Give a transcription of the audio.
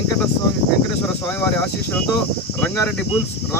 వెంకటేశ్వర స్వామి వారి ఆశీస్సులతో రంగారెడ్డి బుల్స్.